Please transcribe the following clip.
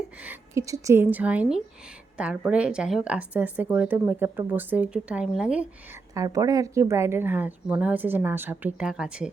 কিছু চেঞ্জ হয়নি। তারপরে যাই হোক, আস্তে আস্তে করে তো মেকআপটা বসতে একটু টাইম লাগে। তারপরে আর কি ব্রাইডের হ্যাঁ মনে হয়েছে যে না, সব ঠিকঠাক আছে।